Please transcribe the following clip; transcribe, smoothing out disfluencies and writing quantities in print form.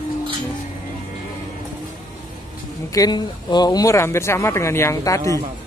Mungkin umur hampir sama dengan yang tadi.